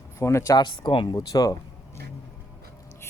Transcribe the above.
ফোনে চার্জ কম, বুঝছো?